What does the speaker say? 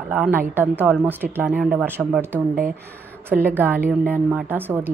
అలా నైట్ అంతా ఆల్మోస్ట్ ఇట్లానే ఉండే, వర్షం పడుతూ ఉండే, ఫుల్ గాలి ఉండే అనమాట. సో.